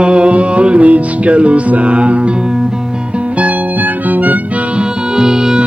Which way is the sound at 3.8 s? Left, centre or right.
Right.